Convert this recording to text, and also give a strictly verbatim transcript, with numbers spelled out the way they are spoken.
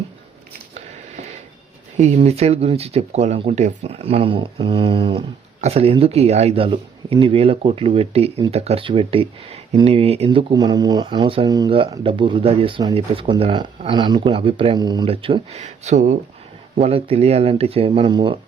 ఈ మిసైల్ గురించి చెప్పుకోవాలనుకుంటే మనము ఆ, అసలు ఎందుకు ఈ ఆయుధాలు ఇన్ని వేల కోట్లు పెట్టి, ఇంత ఖర్చు పెట్టి, ఇన్ని ఎందుకు మనము అనవసరంగా డబ్బు వృధా చేస్తున్నాం అని చెప్పేసి కొందరు అని అనుకునే అభిప్రాయం ఉండొచ్చు. సో వాళ్ళకి తెలియాలంటే చే- మనము.